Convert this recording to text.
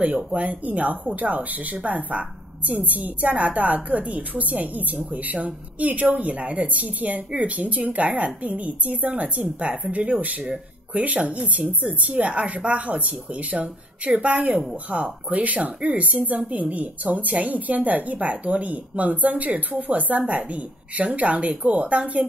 有关疫苗护照实施办法。近期，加拿大各地出现疫情回升，一周以来的7天，日平均感染病例激增了近60%。魁省疫情自7月28号起回升，至8月5号，魁省日新增病例从前一天的100多例猛增至突破300例。省长李过当天。